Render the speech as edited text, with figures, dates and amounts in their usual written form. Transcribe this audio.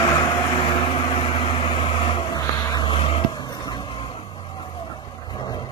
(no speech)